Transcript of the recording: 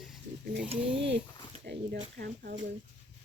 จีบไปหน่อยพี่ แต่อีดอกถามเขาเบิ่ง